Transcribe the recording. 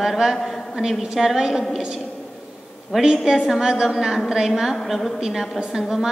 અને વિચારવા યોગ્ય છે. વળી તે સમાગમના અંતરાયમાં પ્રવૃત્તિના પ્રસંગોમાં.